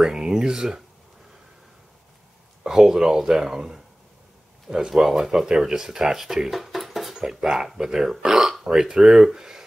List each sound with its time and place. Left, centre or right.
0.0 s speech: centre
2.6 s speech: centre
7.2 s speech: centre